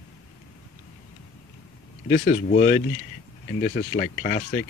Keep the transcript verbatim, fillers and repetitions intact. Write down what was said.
This is wood and this is like plastic.